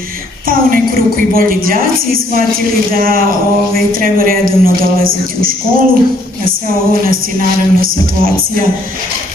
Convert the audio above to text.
Pa u neku ruku i bolji đaci shvatili da treba redovno dolaziti u školu. A sve ovo nas je naravno situacija.